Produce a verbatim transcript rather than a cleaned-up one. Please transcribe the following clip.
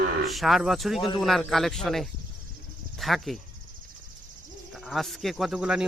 ষাঁড় বাছুরই কিন্তু ওনার কালেকশনে থাকে। তা আজকে কতগুলা নিয়ে?